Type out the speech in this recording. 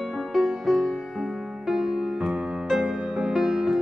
(no speech)